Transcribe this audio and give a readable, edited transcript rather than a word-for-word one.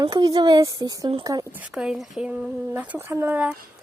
Siemanko widzowie, z tej strony Kan i to jest kolejny film na tym kanale.